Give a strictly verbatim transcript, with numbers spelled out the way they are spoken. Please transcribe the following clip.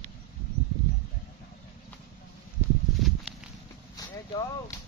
Nghe chú.